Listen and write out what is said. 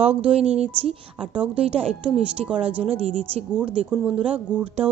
টক দই নিয়ে নিচ্ছি, আর টক দইটা একটু মিষ্টি করার জন্য দিয়ে দিচ্ছি গুড়। দেখুন বন্ধুরা, গুড়টাও